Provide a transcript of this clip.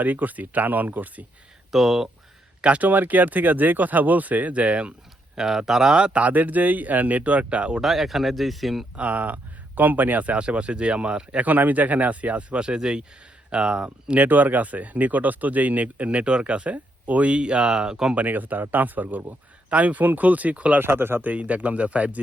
করছি, turn on করছি। তো কাস্টমার কেয়ার থেকে যে কথা বলছে যে তারা তাদের যেই নেটওয়ার্কটা ওটা এখানে যেই সিম কোম্পানি আছে আশেপাশে, যে আমার এখন আমি যেখানে আছি আশেপাশে যেই নেটওয়ার্ক আছে, নিকটস্থ যেই নেটওয়ার্ক আছে ওই কোম্পানির কাছে তারা ট্রান্সফার করব। তা আমি ফোন খুলছি, খোলার সাথে সাথেই দেখলাম যে 5G।